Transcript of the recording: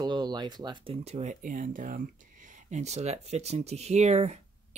A little life left into it, and so that fits into here.